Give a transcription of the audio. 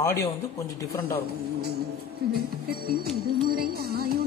Audio வந்து கொஞ்சம் டிஃப்ரெண்ட்டாக இருக்கும்.